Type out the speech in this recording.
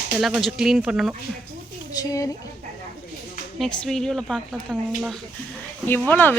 இதெல்லாம் கொஞ்சம் க்ளீன் பண்ணணும். சரி, நெக்ஸ்ட் வீடியோவில் பார்க்கலாம் தங்கங்களா. இவ்வளோ.